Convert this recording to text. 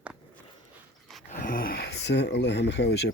Це Олега Михайловича.